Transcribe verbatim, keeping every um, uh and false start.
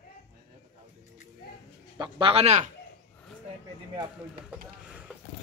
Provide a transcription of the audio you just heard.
Bakbaka na! Pwede may upload.